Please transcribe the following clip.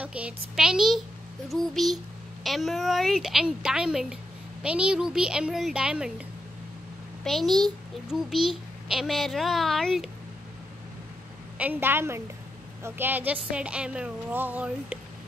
Okay, it's Penny, Ruby, Emerald and Diamond. Penny, Ruby, Emerald, Diamond. Penny, Ruby, Emerald and Diamond. Okay, I just said emerald.